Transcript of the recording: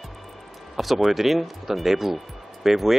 앞서 보여드린 어떤 내부, 외부의